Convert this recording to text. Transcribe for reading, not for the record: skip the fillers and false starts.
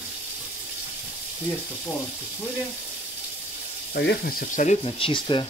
Средство полностью смыли. Поверхность абсолютно чистая.